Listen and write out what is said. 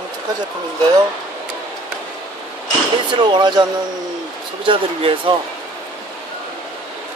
특허 제품인데요. 케이스를 원하지 않는 소비자들을 위해서.